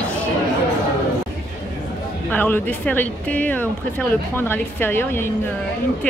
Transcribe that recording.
Alors le dessert et le thé, on préfère le prendre à l'extérieur. Il y a une